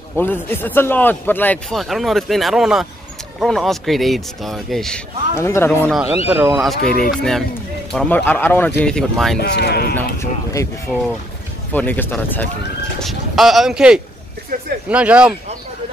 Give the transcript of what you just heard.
Well, it's a lot, but like, fuck, I don't know how to explain. I don't wanna ask grade 8s, dog. Ish. Not that I don't wanna ask grade 8s, now. But I don't wanna do anything with minors, you know what I mean? Now I'm joking. Hey, before niggas start attacking me. MK. Mna.